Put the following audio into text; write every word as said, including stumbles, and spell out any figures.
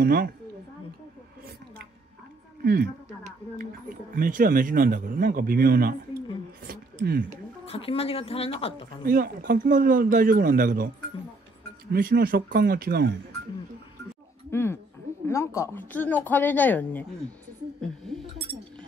な。うん。飯は飯なんだけど、なんか微妙な。うん。かき混ぜが足らなかったかな。いや、かき混ぜは大丈夫なんだけど、飯の食感が違う。うん。なんか普通のカレーだよね。うん。うん。